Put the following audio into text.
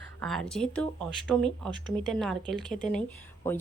আর যেহেতু অষ্টমীতে নারকেল খেতে নেই, ওই।